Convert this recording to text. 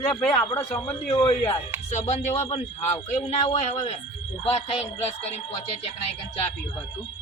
એટલે ભાઈ, આપણો સંબંધ એવો હોય યાર. સંબંધ એવો પણ હાવ કઈ એવું ના હોય. હવે ઊભા થઈને બ્રશ કરીને પહોંચે ચેકના એક ચા પીવા. તું.